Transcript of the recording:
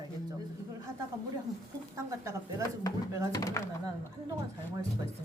알겠죠? 그래서 이걸 하다가 물에 한번 푹 담갔다가 빼가지고 물 빼가지고 늘어나면 한동안 사용할 수가 있습니다.